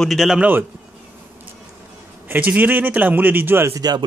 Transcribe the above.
Di dalam laut. HEV Ray ni telah mula dijual sejak